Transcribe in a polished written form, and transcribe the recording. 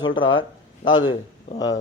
சொல்கிறார், அதாவது.